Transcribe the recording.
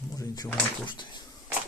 Може, нічого не коштує.